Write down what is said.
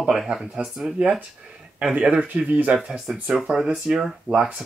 But I haven't tested it yet. And the other TVs I've tested so far this year lack